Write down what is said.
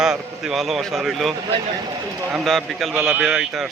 প্রতি ভালোবাসা রইল। আমরা বিকালবেলা বেড়াইতে।